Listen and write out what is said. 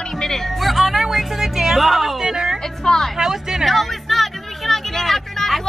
Minutes. We're on our way to the dance. How was dinner? It's fine. How was dinner? No, it's not, because we cannot get in after 9 o'clock.